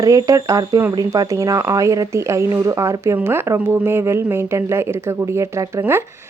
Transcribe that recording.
Rated RPM அப்படின்னு பார்த்தீங்கன்னா 1500 ஆர்பிஎம்ங்க. ரொம்பவுமே வெல் மெயின்டெனில் இருக்கக்கூடிய டிராக்டருங்க.